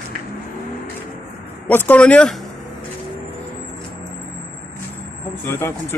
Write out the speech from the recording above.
What's going on here? So don't come too